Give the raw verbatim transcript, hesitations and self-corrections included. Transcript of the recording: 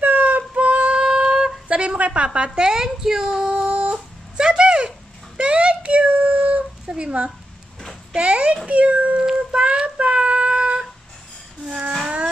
Papa! Sabi mo kay Papa, thank you! Sabi! Thank you! Sabi mo, thank you, Papa! Ah.